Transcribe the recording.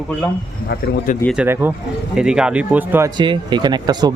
করলাম, ভাতের মধ্যে দিয়েছে দেখো, এদিকে আলু পোস্ত আছে, এখানে একটা সবজি।